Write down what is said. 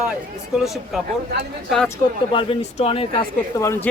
Scholarship কাপড়, কাজ করতে পারবেন, স্টোনের কাজ করতে পারবেন।